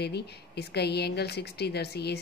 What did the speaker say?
दी, इसका ये एंगल 60, इधर से ये।